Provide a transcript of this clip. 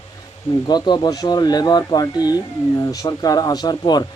গত বছর labour party সরকার আসার পর।